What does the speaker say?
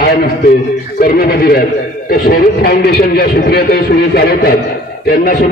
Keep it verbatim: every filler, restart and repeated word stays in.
काय नसते, कर्णबधीर आहेत. तर स्वरूप फाउंडेशन ज्या सुप्रियाताई सुळे चालवतात त्यांना सुद्धा.